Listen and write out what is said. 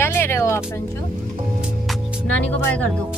क्या ले रहे हो आप रंजू? नानी को बाय कर दो।